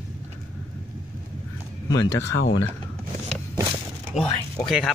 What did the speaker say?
เหมือนจะเข้านะ โอ้ยโอเคครับ